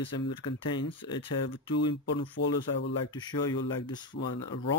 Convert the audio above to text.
This emulator contains, it have two important folders I would like to show you, like this one,